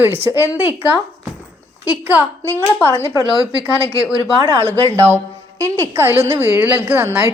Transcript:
വിളിച്ചു. എന്ത് ഇക്ക? ഇക്ക, നിങ്ങളെ പറഞ്ഞ് പ്രലോഭിപ്പിക്കാനൊക്കെ ഒരുപാട് ആളുകൾ ഉണ്ടാവും. എന്റെ ഇക്ക അതിലൊന്നും വീഴില്ല, എനിക്ക് നന്നായിട്ട്.